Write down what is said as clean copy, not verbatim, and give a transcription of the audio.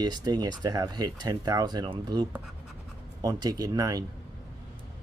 Thing is to have hit 10,000 on blue on ticket 9.